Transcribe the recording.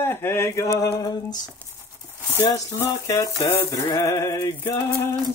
Dragons. Just look at the dragons.